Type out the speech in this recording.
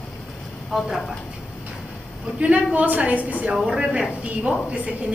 A otra parte. Porque una cosa es que se ahorre reactivo, que se genere.